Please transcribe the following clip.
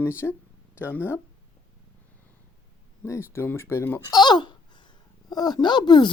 İçin canım. Ne istiyormuş benim o? Ah! Ah, ne yapıyorsun?